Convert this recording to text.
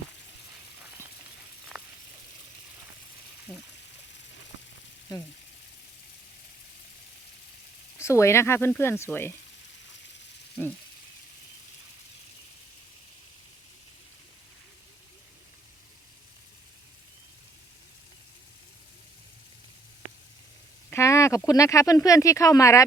สวยนะคะเพื่อนๆสวย นี่ ค่ะขอบคุณนะคะเพื่อนๆที่เข้ามารับ